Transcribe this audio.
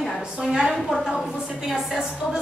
O Sonhar é um portal que você tem acesso todas